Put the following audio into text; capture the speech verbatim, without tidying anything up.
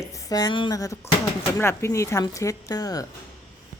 แฟรงค์นะคะทุกคนสำหรับพี่นีทำ tester.